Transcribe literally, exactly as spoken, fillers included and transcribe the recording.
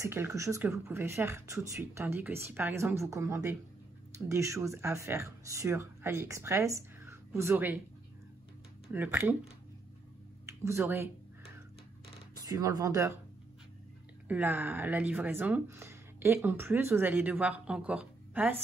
C'est quelque chose que vous pouvez faire tout de suite. Tandis que si par exemple vous commandez des choses à faire sur AliExpress, vous aurez le prix, vous aurez, suivant le vendeur, la, la livraison, et en plus vous allez devoir encore passer.